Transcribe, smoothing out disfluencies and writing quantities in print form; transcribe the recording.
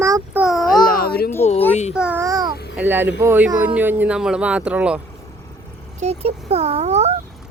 എല്ലാവരും പോയി, എല്ലാവരും പോയി പൊന്നു പൊഞ്ഞ് നമ്മൾ മാത്രമുള്ളോ. ചേച്ചി പോ.